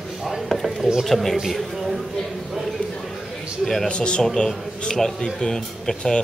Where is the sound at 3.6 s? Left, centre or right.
Centre.